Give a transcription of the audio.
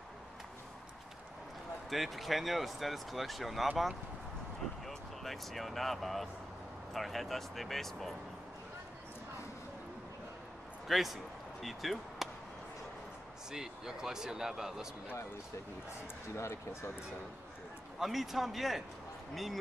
De pequeño, ¿ustedes coleccionaban? Yo coleccionaba tarjetas de béisbol. Gracie, ¿y tú? Sí, yo coleccionaba los muñecos. Quiet techniques. Do you know how to cancel out the sound? A mí también. Mi.